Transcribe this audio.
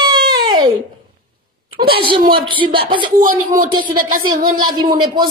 Hey! M pa janm wè w ap tuba, paske ou annik monte sou nèt la se rann lavi moun enposib.